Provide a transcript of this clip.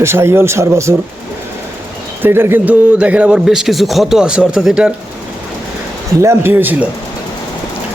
শাহিওয়াল সার বাছুর। তো এটার কিন্তু দেখেন আবার বেশ কিছু ক্ষত আছে, অর্থাৎ এটার ল্যাম্পি হয়েছিল।